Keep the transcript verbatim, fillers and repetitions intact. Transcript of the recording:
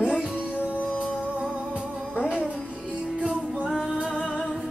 Ikaw ang